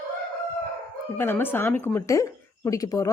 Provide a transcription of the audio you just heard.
இப்போ நம்ம சாமி கும்பிட்டு முடிக்க போகிறோம்.